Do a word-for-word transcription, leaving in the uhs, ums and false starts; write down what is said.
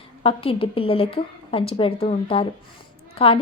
పక్కింటి పిల్లలకు పంచిపెడుతూ ఉంటారు. కానీ.